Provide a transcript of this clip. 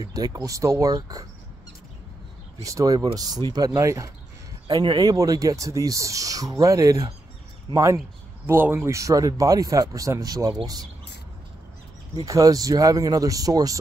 Your dick will still work. You're still able to sleep at night. And you're able to get to these shredded, mind-blowingly shredded body fat percentage levels because you're having another source.